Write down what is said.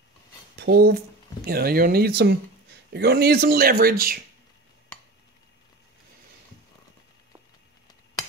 Pull, you know, you're gonna need some leverage.